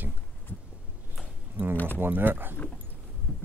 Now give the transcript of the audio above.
There's one there.